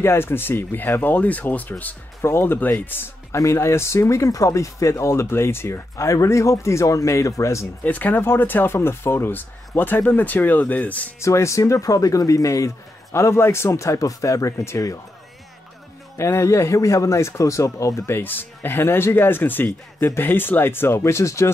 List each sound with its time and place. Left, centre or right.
0.0 s speech: left
7.8 s speech: left
11.1 s speech: left
16.2 s speech: left
18.0 s speech: left